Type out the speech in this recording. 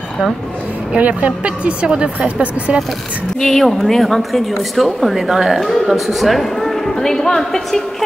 Hein. Et on lui a pris un petit sirop de fraise parce que c'est la fête. Et on est rentré du resto, on est dans le sous-sol. On a eu droit à un petit